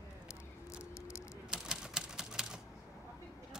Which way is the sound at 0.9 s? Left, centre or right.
Left.